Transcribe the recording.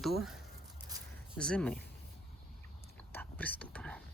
До зими. Так, приступимо.